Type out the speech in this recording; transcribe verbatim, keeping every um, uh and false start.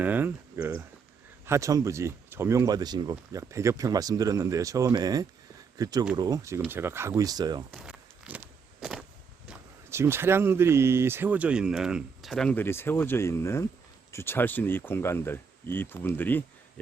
그 하천부지 점용 받으신 곳 약 백여 평 말씀드렸는데요. 처음에 그쪽으로 지금 제가 가고 있어요. 지금 차량들이 세워져 있는 차량들이 세워져 있는 주차할 수 있는 이 공간들, 이 부분들이.